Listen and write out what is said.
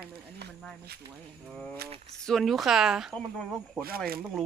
อันนี้มันไม้ไม่สวย เออ สวนยูคา เพราะมันต้องขนอะไรมันต้องรู้